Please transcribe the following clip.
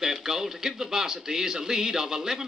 That goal to give the Varsities a lead of 11.